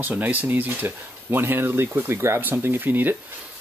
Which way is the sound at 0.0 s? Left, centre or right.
Right.